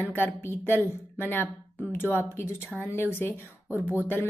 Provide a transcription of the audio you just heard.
कर पीतल माने आप जो आपकी जो छान ले उसे और बोतल में।